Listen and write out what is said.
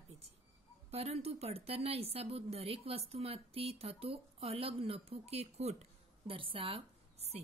છે, પરંતુ પડતરના હિસાબો દરેક વસ્તુમાંથી થતો અલગ નફો કે ખોટ દર્શાવશે.